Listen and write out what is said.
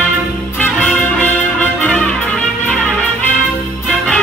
(no speech)